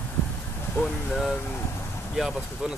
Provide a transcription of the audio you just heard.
Und ja, was besonders.